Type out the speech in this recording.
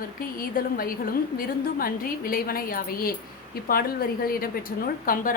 ஈதலும் வைகலும் விருந்தும் அன்றி விளைவன யாவையே. இப்பாடல் வரிகள் இடம்பெற்ற நூல் கம்பர்.